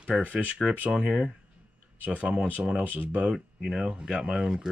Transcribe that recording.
Pair of Fishgrips on here. So if I'm on someone else's boat, you know, I got my own